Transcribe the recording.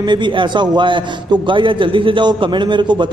में भी ऐसा हुआ है। तो गाइस यार जल्दी से जाओ और कमेंट मेरे को बता।